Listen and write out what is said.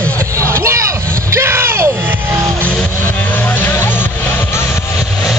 3, go!